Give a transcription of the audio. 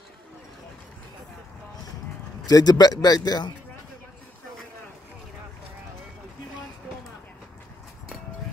Take the back down.